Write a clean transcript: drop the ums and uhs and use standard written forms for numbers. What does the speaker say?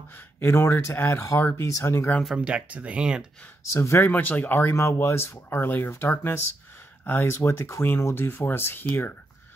in order to add Harpie's Hunting Ground from deck to the hand. So very much like Arima was for Our Layer of Darkness, is what the Queen will do for us here.